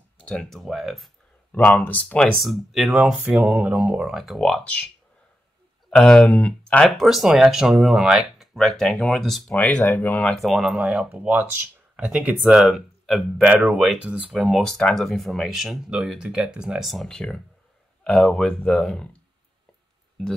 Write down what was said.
tend to have round displays, so it will feel a little more like a watch. I personally actually really like rectangular displays. I really like the one on my Apple Watch. I think it's a better way to display most kinds of information, though you do get this nice look here with the